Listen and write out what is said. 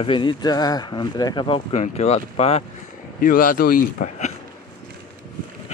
Avenida André Cavalcante, o lado par e o lado ímpar.